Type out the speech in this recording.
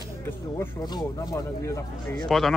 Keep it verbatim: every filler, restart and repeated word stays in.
Jesi li ošao ono nama na, na početak? Pa da.